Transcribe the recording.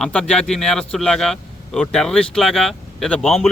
అంతర్జాతీయ నేరస్తుడిలాగా, ఓ టెర్రరిస్ట్ లాగా, లేదా బాంబులు.